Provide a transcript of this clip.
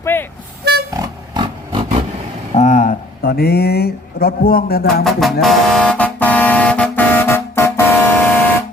เป้ ตอนนี้รถพ่วงเดินทางมาถึงแล้ว